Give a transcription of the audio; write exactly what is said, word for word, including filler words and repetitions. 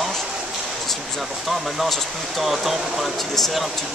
C'est le plus important. Maintenant, ça se peut que de temps en temps, on peut prendre un petit dessert, un petit.